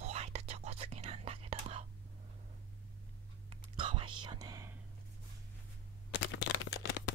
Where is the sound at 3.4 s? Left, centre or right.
Centre.